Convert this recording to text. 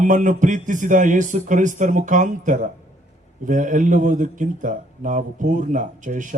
ನಮ್ಮನ್ನು ಪ್ರೀತಿಸಿದ ಯೇಸು ಕ್ರಿಸ್ತರ ಮುಖಾಂತರ ಇವೆಲ್ಲವುದಕ್ಕಿಂತ ನಾವು ಪೂರ್ಣ ಜಯಶಾಲಿ.